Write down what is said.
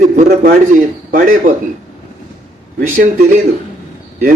బుర్ర పాడైపోతుంది, విషయం తెలియదు.